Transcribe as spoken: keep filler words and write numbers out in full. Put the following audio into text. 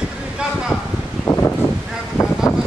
Κίτρινη κάρτα με αντικατάσταση.